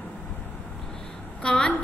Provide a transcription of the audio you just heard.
कान।